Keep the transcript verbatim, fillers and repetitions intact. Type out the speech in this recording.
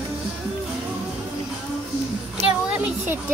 Yeah, let me sit.